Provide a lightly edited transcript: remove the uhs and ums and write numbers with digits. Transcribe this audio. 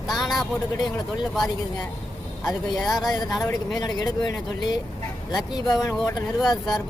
தானாக போட்டுக்கிட்டு எங்களை தொழிலை பாதிக்குதுங்க. அதுக்கு யாராவது நடவடிக்கை மேல் நடவடிக்கை எடுக்க வேணும்னு சொல்லி லக்கி பவன் ஹோட்டல் நிர்வாக சார்பாக.